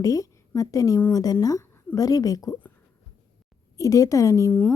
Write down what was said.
ಮತ್ತು ನೀವು ಅದನ್ನು ಬರಿಬೇಕು. ಇದೇ ಥರ ನೀವು.